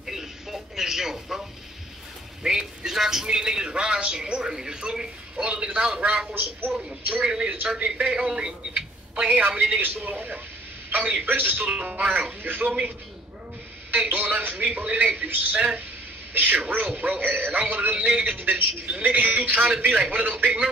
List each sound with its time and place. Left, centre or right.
0.0 s a sound: centre
2.4 s a man's voice: centre
7.2 s a man's voice: centre
8.7 s a sound: centre
9.6 s a man's voice: right
13.9 s speech: right
14.7 s a man's voice: right